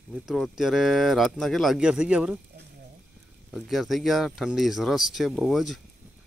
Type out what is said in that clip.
મિત્રો, અત્યારે રાતના કેટલા? 11 થઈ ગયા, બરાબર? 11 થઈ ગયા. ઠંડી સરસ છે બહુ જ.